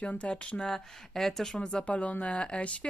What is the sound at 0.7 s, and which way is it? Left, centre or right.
Speech, centre.